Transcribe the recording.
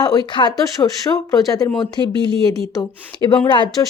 ওই খাদ্যশস্য প্রজাদের মধ্যে বিলিয়ে দিত এবং রাজ্য।